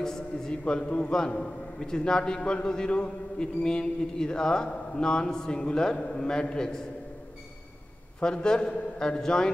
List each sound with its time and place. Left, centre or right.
0.0 s a man's voice: centre
8.2 s a man's voice: centre